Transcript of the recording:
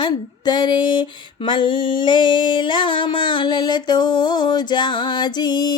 అద్దరే మల్లేల మాలలతో జాజి.